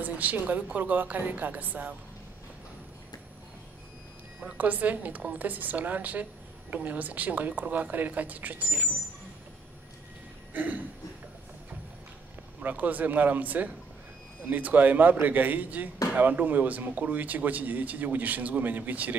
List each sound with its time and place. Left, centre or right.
0.0 s speech: right
4.6 s speech: right
10.5 s a sound: right
12.6 s speech: right